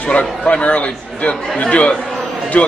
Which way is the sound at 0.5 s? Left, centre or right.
Left.